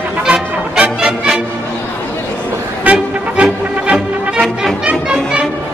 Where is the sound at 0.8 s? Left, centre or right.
Centre.